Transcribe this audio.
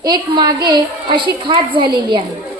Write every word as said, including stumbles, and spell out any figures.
एक मागे अशी खाच झालेली आहे.